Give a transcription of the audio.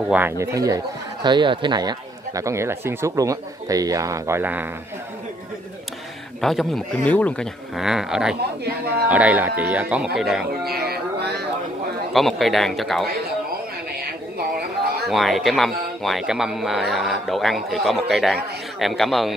Hoài như thế gì thế này á là có nghĩa là xuyên suốt luôn á, thì gọi là đó giống như một cái miếu luôn cả nhà. Ở đây là chị có một cây đàn, có một cây đàn cho cậu. Ngoài cái mâm đồ ăn thì có một cây đàn. Em cảm ơn.